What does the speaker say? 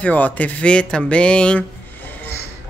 Ó, TV também.